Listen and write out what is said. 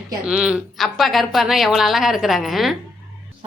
அப்பா கருப்பாக இருந்தால் எவ்வளோ அழகாக இருக்கிறாங்க.